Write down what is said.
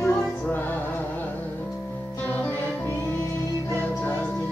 Christ. Come and be baptized.